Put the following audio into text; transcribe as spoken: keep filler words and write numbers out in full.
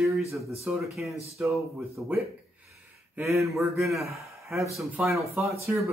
Series of the soda can stove with the wick, and we're gonna have some final thoughts here. But